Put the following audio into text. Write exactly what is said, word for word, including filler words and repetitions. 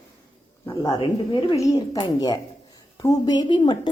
நல்லா ரெண்டு பேரும் வெளியே இருக்காங்க. டூ பேபி மட்டும்.